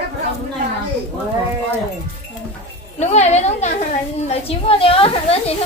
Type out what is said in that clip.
Đúng rồi, bên đông càng là chỉ mua liều, đó chỉ.